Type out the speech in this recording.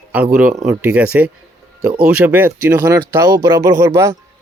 আগুরও ঠিক আছে। তো ও হিসাবে তিনখানের তাও বরাবর করবা।